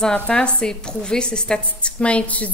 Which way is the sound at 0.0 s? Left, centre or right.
Centre.